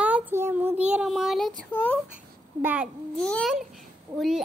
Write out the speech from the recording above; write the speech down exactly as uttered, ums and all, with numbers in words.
هي المديرة مالتهم. بعدين.